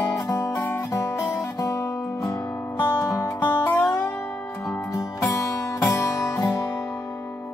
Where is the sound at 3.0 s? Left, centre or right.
Centre.